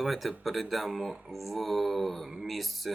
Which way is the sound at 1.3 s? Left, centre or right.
Centre.